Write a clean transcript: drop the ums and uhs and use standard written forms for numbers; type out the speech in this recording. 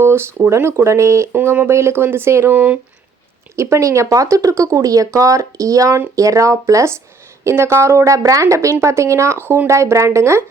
உடனுக்குடனே உங்கள் மொபைலுக்கு வந்து சேரும். இப்போ நீங்கள் பார்த்துட்ருக்கக்கூடிய கார் இயான் எரா ப்ளஸ். இந்த காரோட பிராண்ட் அப்படின்னு பார்த்தீங்கன்னா ஹூண்டாய் பிராண்டுங்க.